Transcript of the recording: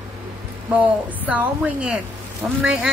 Bộ 60.000. Hôm nay.